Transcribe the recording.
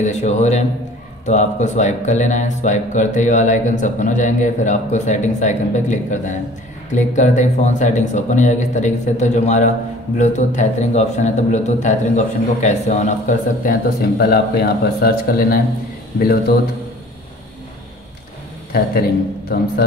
Show हो रहे हैं, तो आपको स्वाइप कर लेना है। स्वाइप करते ही वाला आइकन ओपन हो जाएंगे। फिर आपको सेटिंग्स आइकन पर क्लिक कर देना है। क्लिक करते ही phone settings open हो जाएगी इस तरीके से। तो जो हमारा ब्लूटूथ टेथरिंग ऑप्शन है, तो Bluetooth tethering option को कैसे ऑन ऑफ कर सकते हैं, तो सिंपल आपको यहाँ पर सर्च कर लेना है ब्लूटूथ टेथरिंग। तो हम सर्च